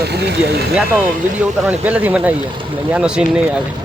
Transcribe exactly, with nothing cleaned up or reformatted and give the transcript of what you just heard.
પૂગી ગયા. ત્યાં તો વિડીયો ઉતારવાની પહેલેથી મનાઈ છે, એટલે ત્યાંનો સીન નહીં આવે.